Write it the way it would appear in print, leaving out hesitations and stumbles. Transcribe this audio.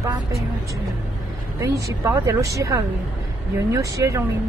Pab peb Vajtswv, peb yeej tsis paub tias lub sij hawm yuav nyuaj siab zoo li.